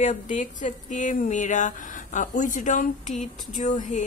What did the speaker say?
आप देख सकती है मेरा विजडम टीथ जो है।